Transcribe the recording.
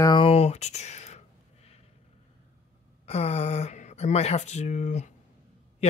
Now, I might have to, yeah,